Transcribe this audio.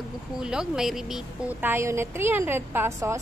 Hulog, may rebate po tayo na 300 pesos.